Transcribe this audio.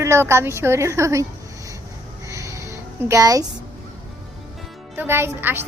লোক আমি সরে লই গাইস। তো গাইস আসতে।